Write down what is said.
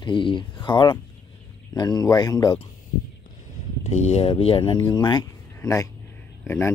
Thì khó lắm nên quay không được. Thì bây giờ nên ngưng máy đây rồi nên.